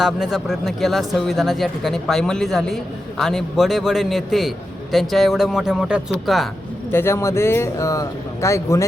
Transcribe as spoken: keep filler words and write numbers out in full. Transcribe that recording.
दाबण्याचा प्रयत्न केला. संविधानाची या ठिकाणी पायमल्ली झाली आणि बडे बडे नेते, त्यांच्या एवढ्या मोठ्या मोठ्या चुका, त्याच्यामध्ये अ, काय गुन्हे.